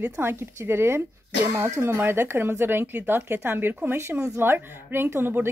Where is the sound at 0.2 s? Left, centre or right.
Right.